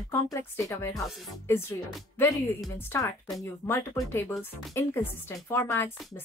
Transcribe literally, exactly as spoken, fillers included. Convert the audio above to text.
Complex data warehouses is real. Where do you even start when you have multiple tables, inconsistent formats,